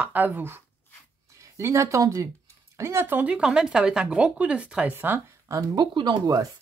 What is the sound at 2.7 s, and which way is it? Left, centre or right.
Speech, right.